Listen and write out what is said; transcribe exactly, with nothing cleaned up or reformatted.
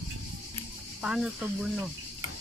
Paano to buno?